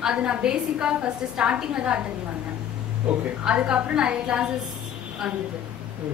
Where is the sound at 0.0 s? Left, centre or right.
Right.